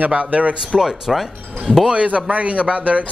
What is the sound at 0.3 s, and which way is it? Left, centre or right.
Speech, right.